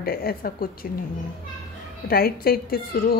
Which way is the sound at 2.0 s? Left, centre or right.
Left.